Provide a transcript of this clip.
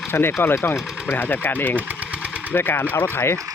ช่างเนตรก็เลยต้องบริหารจัดการเอง ด้วยการเอารถไถ